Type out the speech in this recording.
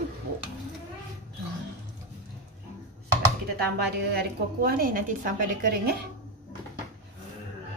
Sebab kita tambah dia ada kuah-kuah ni, nanti sampai dia kering eh.